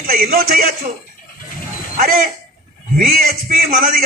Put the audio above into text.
ఇట్లా ఎన్నో చేయొచ్చు. అరే విహెచ్పి మనది.